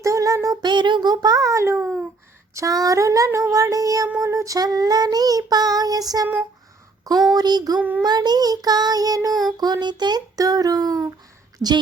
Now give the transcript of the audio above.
తులను పెరుగు పాలు చారులను వడియములు చల్లని పాయసము కోరి గుమ్మడి కాయను కొని తెత్తురు.